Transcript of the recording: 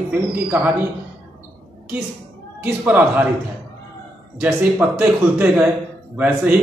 Film की कहानी किस किस पर आधारित है। जैसे ही पत्ते खुलते गए वैसे ही।